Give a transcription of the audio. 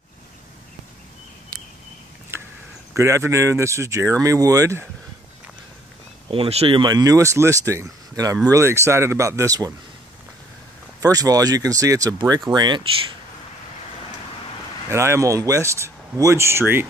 Good afternoon, this is Jeremy Wood. I want to show you my newest listing, and I'm really excited about this one. First of all, as you can see, it's a brick ranch, and I am on West Wood Street.